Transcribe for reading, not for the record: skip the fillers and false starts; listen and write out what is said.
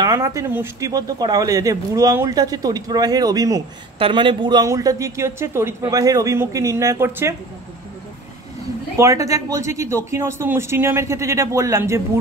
ডান হাতের মুষ্টিবদ্ধ করা হলে যাতে বুড়ো আঙুলটা হচ্ছে তড়িৎ প্রবাহের অভিমুখ, তার মানে বুড়ো আঙুলটা দিয়ে কি হচ্ছে তড়িৎ প্রবাহের অভিমুখকে নির্ণয় করছে। পরেরটা দেখ বলছে কি দক্ষিণ হস্ত মুষ্টি নিয়মের ক্ষেত্রে যেটা বললাম যে বুড়ো